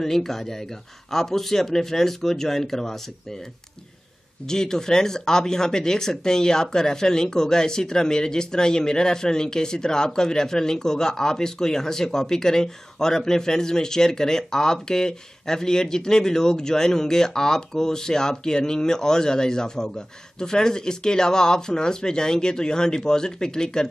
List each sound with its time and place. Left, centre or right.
0.0 s speech: centre
4.5 s speech: centre